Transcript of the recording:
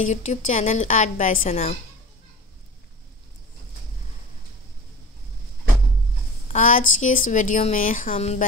YouTube channel art by Sana. आज के इस वीडियो में हम